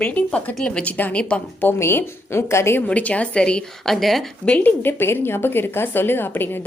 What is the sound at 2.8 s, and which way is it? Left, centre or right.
Speech, centre.